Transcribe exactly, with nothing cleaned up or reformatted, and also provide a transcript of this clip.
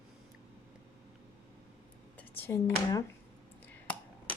Te cienie.